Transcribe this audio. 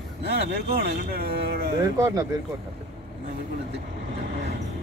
না না, বের করো না এখানটা। বের কর না, বের কর না। না, বের করলে।